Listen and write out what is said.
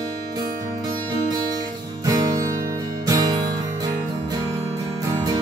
(no speech)